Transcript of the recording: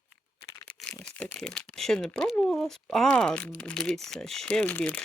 Ось такі. Ще не пробувала. А, дивіться, ще більше.